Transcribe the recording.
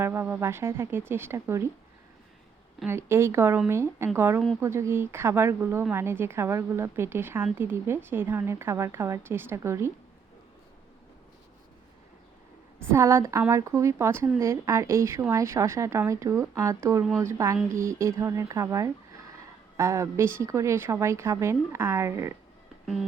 বাবা বাসায় থাকে, চেষ্টা করি এই গরমে গরম উপযোগী খাবারগুলো, মানে যে খাবারগুলো পেটে শান্তি দিবে সেই ধরনের খাবার খাওয়ার চেষ্টা করি। সালাদ আমার খুবই পছন্দের। আর এই সময় শসা, টমেটো, তরমুজ, বাঙ্গি এই ধরনের খাবার বেশি করে সবাই খাবেন। আর